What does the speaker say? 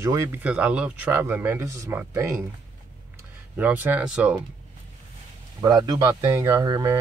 Enjoy it because I love traveling, man. This is my thing. You know what I'm saying? So, but I do my thing out here, man.